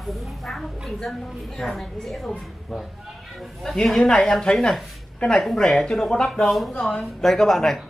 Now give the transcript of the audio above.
Cũng giá nó cũng bình dân thôi, những cái hàng này cũng dễ dùng. Vâng. Như này em thấy này, cái này cũng rẻ chứ đâu có đắt đâu. Đúng rồi. Đây các bạn này.